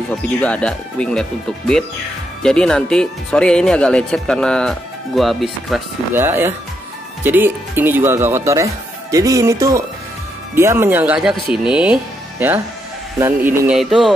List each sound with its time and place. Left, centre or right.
0.1 s speech: centre
2.4 s speech: centre